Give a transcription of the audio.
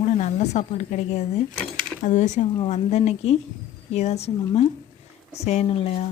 கூட நல்ல சாப்பாடு கிடைக்காது. அது வச்சு அவங்க வந்த அன்னைக்கு ஏதாச்சும் நம்ம செய்யணும் இல்லையா?